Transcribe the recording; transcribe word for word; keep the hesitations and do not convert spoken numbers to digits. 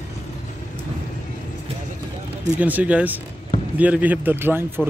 You can see guys, there we have the drawing for.